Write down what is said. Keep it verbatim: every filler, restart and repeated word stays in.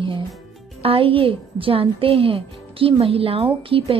हैं। आइए जानते हैं कि महिलाओं की।